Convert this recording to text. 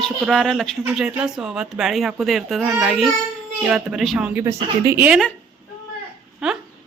ಶುಕ್ರವಾರ ಲಕ್ಷ್ಮೀ ಪೂಜೆ ಐತಲ್ಲ, ಸೊ ಅವತ್ತು ಬ್ಯಾಳಿಗೆ ಹಾಕೋದೇ ಇರ್ತದೆ. ಹಾಗಾಗಿ ಇವತ್ತು ಬರೀ ಶಾವಂಗಿ ಬಸಿತೀನಿ. ಏನು? ಹಾಂ.